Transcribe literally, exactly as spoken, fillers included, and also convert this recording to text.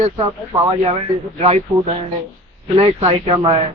সব পাওয়া যাবে, ড্রাই ফ্রুট है, स्नैक्स आइटम है।